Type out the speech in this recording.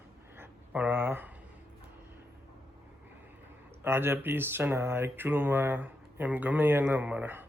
પણ આ જે પીસ છે ને, આ એકચ્યુઅલમાં એમ ગમે એ ન મળે.